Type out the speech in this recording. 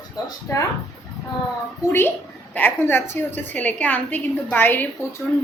10টা 20। তো এখন যাচ্ছি হচ্ছে ছেলেকে আনতে, কিন্তু বাইরে প্রচণ্ড।